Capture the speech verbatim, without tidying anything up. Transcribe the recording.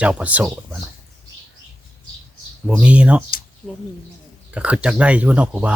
จ้าผัดโสดบัดนี้ บ่มีเนาะ บ่มีเลย ก็คือจักได้อยู่เนาะผู้บ่าว.